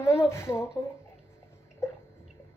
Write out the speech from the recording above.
Mama.